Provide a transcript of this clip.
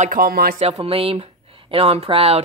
I call myself a meme, and I'm proud.